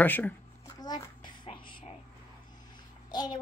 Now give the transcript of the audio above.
Pressure? The blood pressure. And it